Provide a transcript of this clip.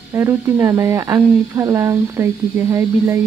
रुटि नानाया आंनि फाला, ओमफ्राय खिजाहाय बिलाहि।